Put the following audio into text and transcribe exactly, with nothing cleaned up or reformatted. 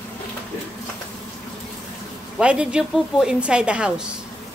Why did you poo-poo inside the house?